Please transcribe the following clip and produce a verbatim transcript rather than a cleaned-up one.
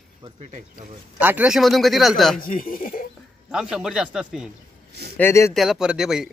Perfect आहे. अठराशे मधून कधी आलता? थांब, शंभर जास्त असतील. हे दे त्याला परत दे बाई.